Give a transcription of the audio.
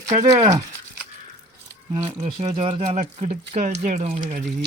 കഴുകുക. അങ്ങനെ ബ്രഷ് വെച്ച് ഉരച്ച് നല്ല കിടുക്കാഴ്ചയായിട്ട് നമുക്ക് കഴുകി.